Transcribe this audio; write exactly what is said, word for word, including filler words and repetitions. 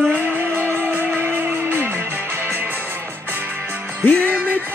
Hear me.